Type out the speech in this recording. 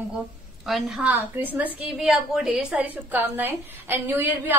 को। और हाँ, क्रिसमस की भी आपको ढेर सारी शुभकामनाएं and new year भी।